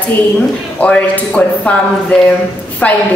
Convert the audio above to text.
Or to confirm the findings.